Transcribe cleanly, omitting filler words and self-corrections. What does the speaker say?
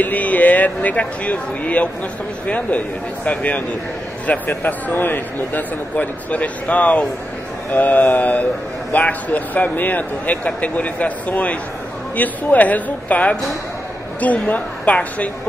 Ele é negativo e é o que nós estamos vendo aí. A gente está vendo desafetações, mudança no Código Florestal, baixo orçamento, recategorizações. Isso é resultado de uma baixa